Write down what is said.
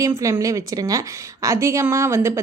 Medium ஃப்ளேம்லேயே வச்சுருங்க. அதிகமாக வந்து.